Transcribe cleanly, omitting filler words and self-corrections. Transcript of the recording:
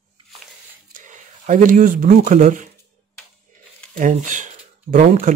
I will use blue color and brown color.